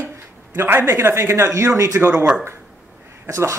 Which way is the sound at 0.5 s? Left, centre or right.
Right.